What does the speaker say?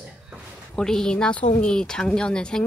우리 이나송이 작년에 생일.